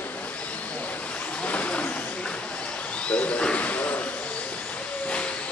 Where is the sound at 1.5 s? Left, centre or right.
Left.